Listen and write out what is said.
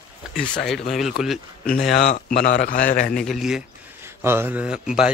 इस साइड में बिल्कुल नया बना रखा है रहने के लिए। और बाय।